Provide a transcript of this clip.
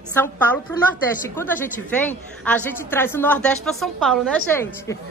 São Paulo pro Nordeste. E quando a gente vem, a gente traz o Nordeste pra São Paulo, né, gente?